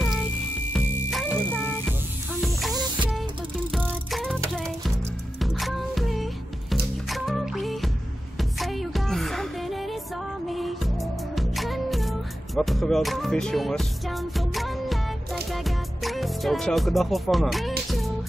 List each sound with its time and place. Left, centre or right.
0.0 s music: centre
2.7 s music: centre
3.7 s music: centre